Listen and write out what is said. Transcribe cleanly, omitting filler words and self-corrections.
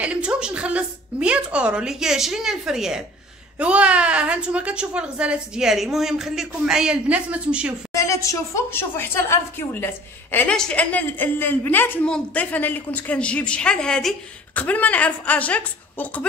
علمتهمش نخلص 100 اورو اللي هي 20000 ريال. هو ها نتوما كتشوفوا الغزالات ديالي. المهم خليكم معايا البنات ما تمشيو. لا تشوفوا، شوفوا حتى الأرض كي ولات. علاش؟ لأن البنات المنظف أنا اللي كنت كنجيب شحال هادي قبل ما نعرف اجاكس وقبل.